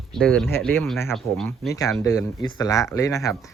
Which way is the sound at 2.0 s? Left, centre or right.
Centre.